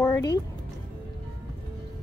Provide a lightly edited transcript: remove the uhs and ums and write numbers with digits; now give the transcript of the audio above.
40.